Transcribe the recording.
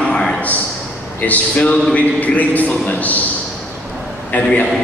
Hearts is filled with gratefulness, and we